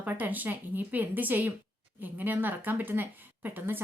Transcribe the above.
അപ്പൊ ടെൻഷനായി, ഇനിയിപ്പോ എന്ത് ചെയ്യും, എങ്ങനെയൊന്ന് ഇറക്കാൻ പറ്റുന്നേ? പെട്ടെന്ന്.